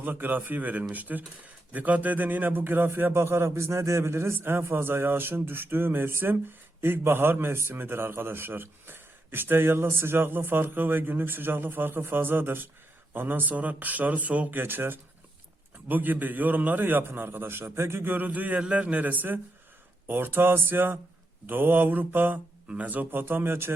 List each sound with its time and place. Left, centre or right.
0.0 s a man's voice: right
4.4 s a man's voice: right
14.6 s a man's voice: right
17.7 s a man's voice: right
23.2 s speech: right